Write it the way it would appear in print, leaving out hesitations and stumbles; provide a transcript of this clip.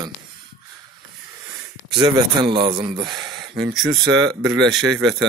Bizə vətən lazımdır. Mümkünsə birləşək vətən.